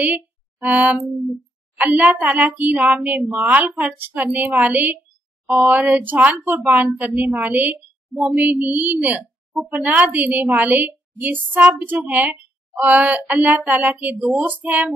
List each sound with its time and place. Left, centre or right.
0.0 s a woman's voice: right